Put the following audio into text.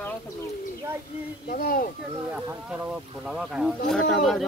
चलो वो फुलवा का।